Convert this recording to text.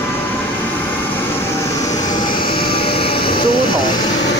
猪头。